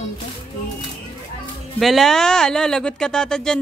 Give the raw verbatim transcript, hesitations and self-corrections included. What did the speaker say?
Bella, ala, lagot ka tata dyan.